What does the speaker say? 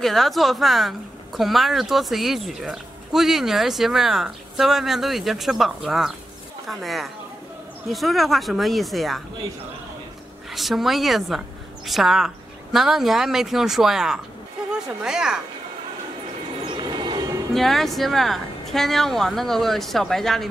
给他做饭恐怕是多此一举，估计你儿媳妇啊，在外面都已经吃饱了。大梅，你说这话什么意思呀？什么意思？婶儿，难道你还没听说呀？听说什么呀？你儿媳妇儿天天往那个小白家里。